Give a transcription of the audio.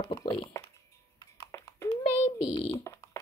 Probably. Maybe.